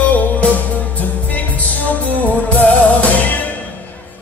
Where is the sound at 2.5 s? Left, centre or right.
Left.